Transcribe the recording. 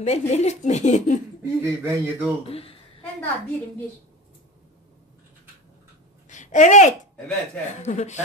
Ben delirtmeyin. Ben 7 oldum. Ben daha birim bir. Evet. Evet he.